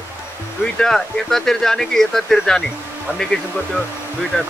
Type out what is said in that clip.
दुईटा यतातिर जाने कि यतातिर जाने भन्ने किसिमको त्यो दुईटा।